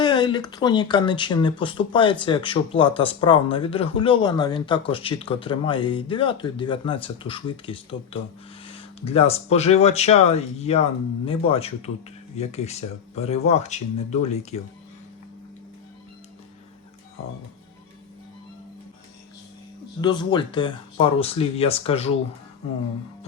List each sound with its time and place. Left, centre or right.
0.0 s speech: centre
20.0 s speech: centre